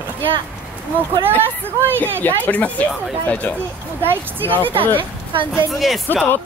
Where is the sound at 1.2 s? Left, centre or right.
Right.